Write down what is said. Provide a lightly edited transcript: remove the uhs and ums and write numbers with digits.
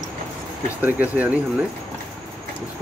इस तरीके से यानी हमने इसको।